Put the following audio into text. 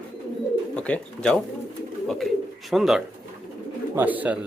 ওকে যাও, ওকে সুন্দর, মাশাআল্লাহ।